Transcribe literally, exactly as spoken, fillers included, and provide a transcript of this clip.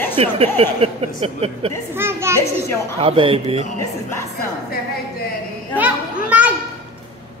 That's your daddy. This is this is your Hi, baby. This is my son. Say hey, Daddy. My.